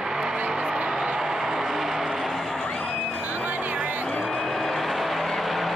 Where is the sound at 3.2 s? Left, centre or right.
Right.